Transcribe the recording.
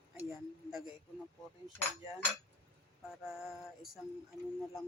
Ayan, lagay ko na po rin siya dyan para isang ano na lang.